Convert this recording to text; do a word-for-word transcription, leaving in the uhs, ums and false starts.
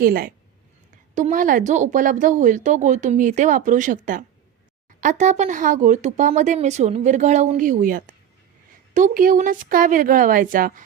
केला आहे. तुम्हाला जो उपलब्ध होईल तो गूळ तुम्ही इथे वापरू शकता. आता आपण हा गूळ तुपामध्ये मिसळून विरघळवून घेऊयात. तूप घेऊनच का विरघळवायचा?